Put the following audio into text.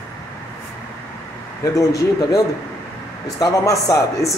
Redondinho, tá vendo? Estava amassado. Esse